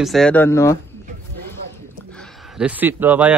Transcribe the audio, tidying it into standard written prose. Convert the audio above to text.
So you don't know. The sip over here.